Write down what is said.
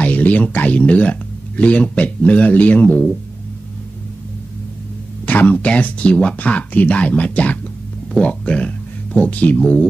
เลี้ยงไก่เนื้อเลี้ยงเป็ดเนื้อเลี้ยงหมู ทำแก๊สชีวภาพที่ได้มาจากพวกขี้หมู